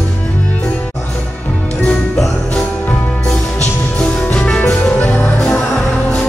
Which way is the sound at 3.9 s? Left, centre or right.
Centre.